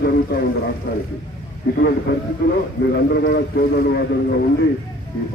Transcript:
జరుగుతూ ఉంది రాష్ట్రానికి. ఇటువంటి పరిస్థితుల్లో మీరందరూ కూడా చేదోడు వాదోడుగా ఉండి ఈ